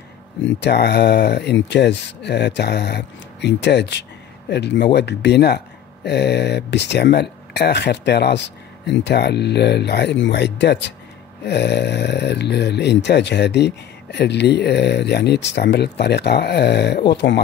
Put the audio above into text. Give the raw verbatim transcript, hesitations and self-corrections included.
نتاع إنجاز تاع إنتاج المواد البناء باستعمال آخر طراز نتاع المعدات الإنتاج هذه اللي يعني تستعمل بطريقة.